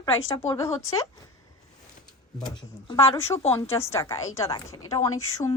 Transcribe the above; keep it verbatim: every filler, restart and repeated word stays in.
প্রাইসটা পড়বে হচ্ছে বারোশো পঞ্চাশ। বারোশো পঞ্চাশ টাকা। এইটা দেখেন, এটা অনেক সুন্দর।